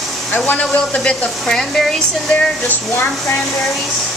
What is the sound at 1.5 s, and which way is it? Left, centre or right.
Speech, centre.